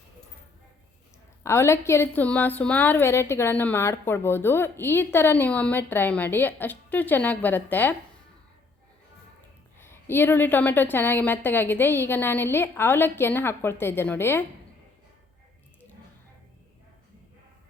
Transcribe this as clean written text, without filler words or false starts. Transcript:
ಅವಲಕ್ಕಿಯಲ್ಲಿ ತುಂಬ ಸುಮಾರು ವೆರೈಟಿಗಳನ್ನು ಮಾಡ್ಕೊಳ್ಬೋದು. ಈ ಥರ ನೀವೊಮ್ಮೆ ಟ್ರೈ ಮಾಡಿ, ಅಷ್ಟು ಚೆನ್ನಾಗಿ ಬರುತ್ತೆ. ಈರುಳ್ಳಿ ಟೊಮೆಟೊ ಚೆನ್ನಾಗಿ ಮೆತ್ತಗಾಗಿದೆ. ಈಗ ನಾನಿಲ್ಲಿ ಅವಲಕ್ಕಿಯನ್ನು ಹಾಕ್ಕೊಳ್ತಾ ಇದ್ದೆ ನೋಡಿ.